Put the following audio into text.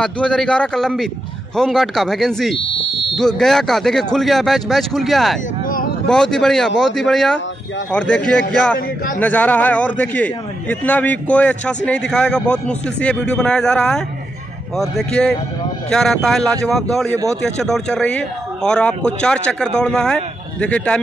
2011 का लंबित होमगार्ड का वैकेंसी गया का देखिए खुल गया, बैच खुल गया है, बहुत ही बढ़िया, बहुत ही बढ़िया। और देखिए क्या नज़ारा है। और देखिए इतना भी कोई अच्छा से नहीं दिखाएगा, बहुत मुश्किल से ये वीडियो बनाया जा रहा है। और देखिए क्या रहता है लाजवाब दौड़, ये बहुत ही अच्छा दौड़ चल रही है। और आपको 4 चक्कर दौड़ना है। देखिए टाइम।